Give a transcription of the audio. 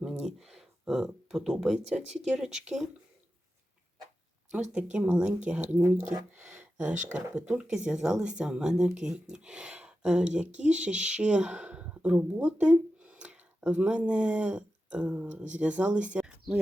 Мені подобаються ці дірочки. Ось такі маленькі гарнюнькі шкарпетульки зв'язалися в мене в квітні. Які ж ще роботи в мене зв'язалися?